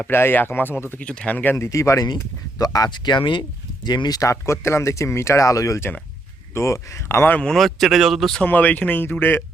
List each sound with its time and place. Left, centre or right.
0.1 s speech: left
0.9 s speech: centre
1.5 s speech: left
2.6 s speech: left
4.2 s speech: left
7.3 s speech: centre
7.5 s speech: centre
8.4 s speech: left